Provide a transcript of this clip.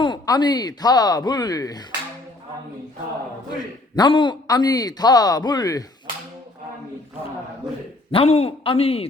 아미타불. 나무 아미타불. 나무 아미.